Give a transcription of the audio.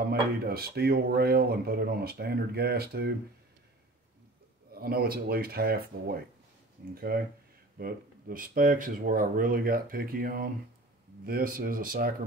I made a steel rail and put it on a standard gas tube, I know it's at least half the weight, okay? But the specs is where I really got picky on. This is a